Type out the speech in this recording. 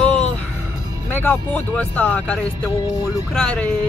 Megapodul ăsta, care este o lucrare